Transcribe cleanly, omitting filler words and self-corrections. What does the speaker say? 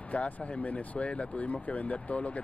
Casas en Venezuela, tuvimos que vender todo lo que